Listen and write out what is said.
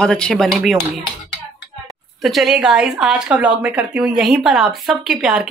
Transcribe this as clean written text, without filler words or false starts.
बहुत अच्छे बने भी होंगे। तो चलिए गाइज, आज का व्लॉग मैं करती हूँ यहीं पर। आप सबके प्यार के।